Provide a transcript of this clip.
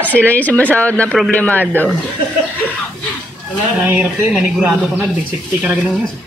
Sila yung sumasahod na problemado. Nahirap din, nanigurado ko na, safety ka na ganun.